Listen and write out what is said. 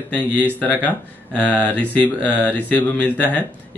सकते हैं ये इस तरह का रिसीव मिलता है।